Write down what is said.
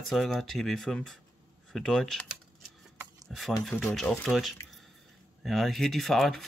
Erzeuger TB5 für Deutsch. Vor allem für Deutsch auf Deutsch. Ja, hier die Verarbeitung.